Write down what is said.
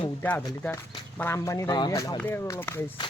এতিয়া আধা লিটাৰ। আমাৰ আম্বানী আহিলে খাওঁ দে আৰু অলপ গাইছ।